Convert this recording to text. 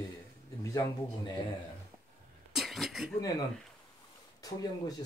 미장 부분에 이번에는 특이한 것이.